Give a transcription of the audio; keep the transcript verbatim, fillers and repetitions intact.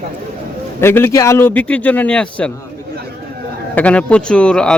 এগুলি কি আলু বিক্রির জন্য নিয়ে আসছেন? এখানে প্রচুর।